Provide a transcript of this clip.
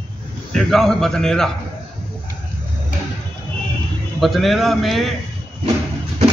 एक गांव है बतनेरा। बतनेरा में।